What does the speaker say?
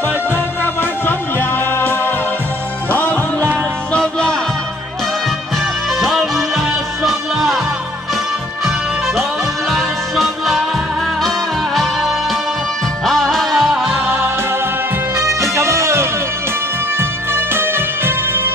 Mời các bạn xóm nhà, xóm la xóm la, xóm la xóm la, xóm la xóm la. Xin cảm ơn.